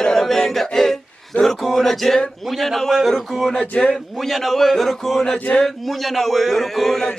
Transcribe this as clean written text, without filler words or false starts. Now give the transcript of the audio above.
Arabenga, dore ukuntu agenda. Munyana we. Dore ukuntu agenda. Munyana we. Dore ukuntu agenda. Munyana we. Dore ukuntu.